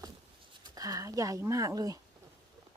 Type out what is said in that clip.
ขาใหญ่มากเลย